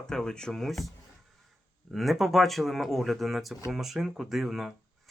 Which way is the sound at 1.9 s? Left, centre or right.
Centre.